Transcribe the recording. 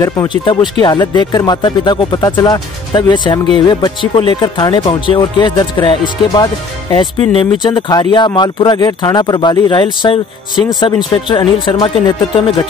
घर पहुंची। तब उसकी हालत देखकर माता पिता को पता चला, तब वे सहम गए। वे बच्ची को लेकर थाने पहुंचे और केस दर्ज कराया। इसके बाद एसपी नेमीचंद खारिया, मालपुरा गेट थाना प्रभारी royal Singh, sub inspector Anil Sharma के नेतृत्व में गठित।